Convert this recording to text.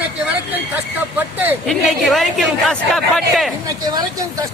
இன்னைக்கு வரைக்கும் கஷ்டப்பட்டு, இன்னைக்கு வரைக்கும் கஷ்டப்பட்டு, இன்னைக்கு வரைக்கும்.